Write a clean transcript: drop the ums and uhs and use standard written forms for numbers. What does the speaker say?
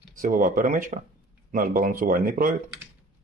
Силова перемичка, наш балансувальний провід.